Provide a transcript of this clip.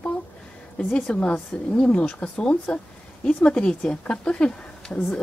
Здесь у нас немножко солнца. И смотрите, картофель.